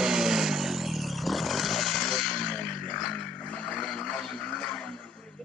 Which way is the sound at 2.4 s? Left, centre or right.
Left.